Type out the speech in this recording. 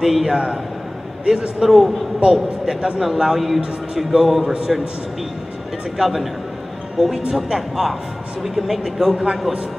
There's this little bolt that doesn't allow you to go over a certain speed. It's a governor. Well, we took that off so we can make the go-kart go as